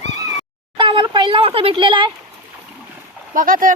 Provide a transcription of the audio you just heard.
आता आम्हाला पहिला मासा भेटलेला आहे, बघा तर.